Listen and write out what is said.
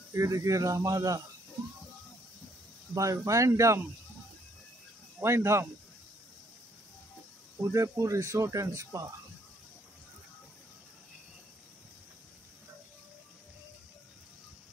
ये देखिए Ramada by Wyndham Udaipur resort and spa.